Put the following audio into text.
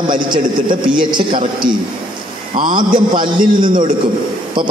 വലിച്ചെടുത്തിട്ട് pH correct ചെയ്യും. ആദ്യം പല്ലിൽ നിന്നും എടുക്കും. ഇപ്പൊ.